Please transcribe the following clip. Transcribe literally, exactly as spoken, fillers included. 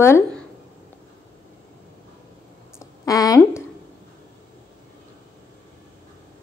And.